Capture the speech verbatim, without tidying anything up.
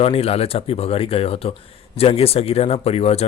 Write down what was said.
લાલચ આપી ભગાડી ગયો હતો. જે અંગે સગીરાના પરિવારજનો.